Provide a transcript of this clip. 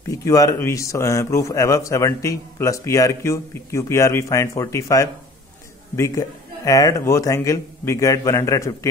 PQR we proof above 70 plus PRQ, QPR we find 45. We add both angle, we get 115.